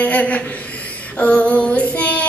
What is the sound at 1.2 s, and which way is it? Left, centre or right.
Female singing, left.